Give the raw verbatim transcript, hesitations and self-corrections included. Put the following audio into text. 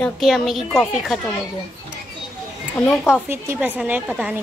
कि अम्मी की कॉफ़ी ख़त्म हो गई। अम्मी को कॉफ़ी इतनी पसंद है, पता नहीं।